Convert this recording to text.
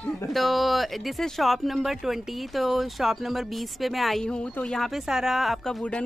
तो this is shop number 20। तो shop number 20 पे मैं आई हूँ। तो यहाँ पे सारा आपका वुडन।